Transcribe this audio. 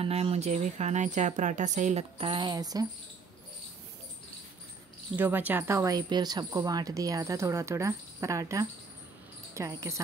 है, मुझे भी खाना है, चाय पराठा सही लगता है ऐसे। जो बचा था वही फिर सबको बांट दिया था थोड़ा थोड़ा पराठा चाय के साथ।